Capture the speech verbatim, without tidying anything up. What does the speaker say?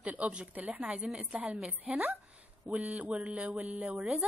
ال object اللي إحنا عايزين نقيس لها ال mass هنا وال وال وال وال result.